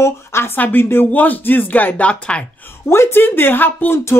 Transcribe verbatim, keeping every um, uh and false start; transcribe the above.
As I been dey watch this guy that time, wetin dey happen to.